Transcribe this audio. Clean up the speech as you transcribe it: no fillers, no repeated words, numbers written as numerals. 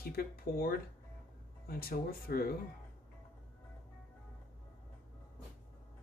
Keep it poured until we're through.